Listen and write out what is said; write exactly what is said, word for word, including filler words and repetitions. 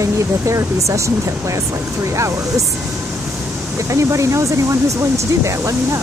I need a therapy session that lasts like three hours. If anybody knows anyone who's willing to do that, let me know.